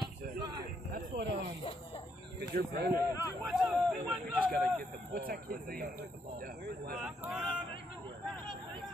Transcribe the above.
That's what Because you're burning. You just gotta get the ball. What's that kid's name with the ball? Yeah.